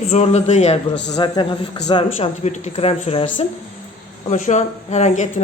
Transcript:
Zorladığı yer burası. Zaten hafif kızarmış. Antibiyotikli krem sürersin. Ama şu an herhangi etine